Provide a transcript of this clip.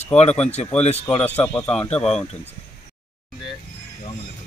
Squad కొంచెం police squad వస్తా పోతా ఉంటే బాగుంటుంది సార్.